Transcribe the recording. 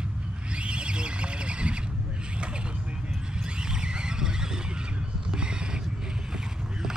I drove right up into the I'm almost thinking, I don't know, I gotta look at the list and see what I'm thinking about putting the rear.